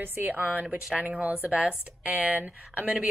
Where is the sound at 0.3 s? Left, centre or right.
Right.